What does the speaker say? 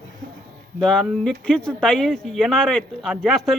नक्कीच ताई येणार आहेत आणि जास्त.